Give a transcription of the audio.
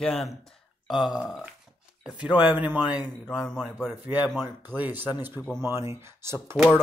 Again, if you don't have any money, you don't have any money. But if you have money, please send these people money. Support.